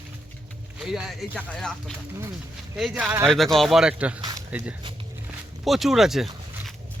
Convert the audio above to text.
এই চাকা, এই রাস্তাটা। এই যে। এই দেখো আবার একটা, এই যে প্রচুর আছে।